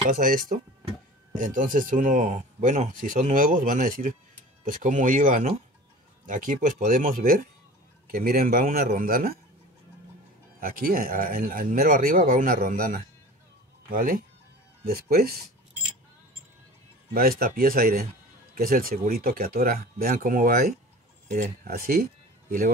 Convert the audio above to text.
Pasa esto, entonces uno, bueno, si son nuevos van a decir, pues cómo iba, ¿no? Aquí pues podemos ver que miren, va una rondana. Aquí, en mero arriba va una rondana, ¿vale? Después va esta pieza, miren, que es el segurito que atora. Vean cómo va ahí, miren, así. Y luego